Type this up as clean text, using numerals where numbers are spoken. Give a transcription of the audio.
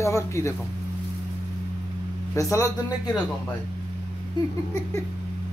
আবার কি রকম বেসালার জন্য কিরকম ভাই?